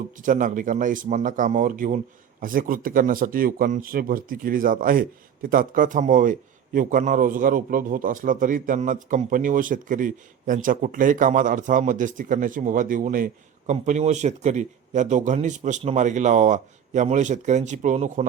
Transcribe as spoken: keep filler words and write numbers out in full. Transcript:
वृत्तीच्या नागरिकांना, इसमांना कामावर घेऊन असे कृत्य करण्यासाठी युवकांची भरती केली जात आहे, ते तात्काळ थांबवावे. युवकांना रोजगार उपलब्ध होत असला तरी त्यांना कंपनी व शेतकरी यांच्या कुठल्याही कामात अडथळा, मध्यस्थी करण्याची मुभा देऊ नये. कंपनी व शेतकरी या दोघांनीच प्रश्न मार्गी लावावा. यामुळे शेतकऱ्यांची पिळवणूक होणार.